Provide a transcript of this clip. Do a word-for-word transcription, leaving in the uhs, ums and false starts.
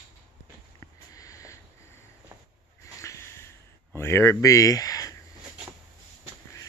Well, here it be.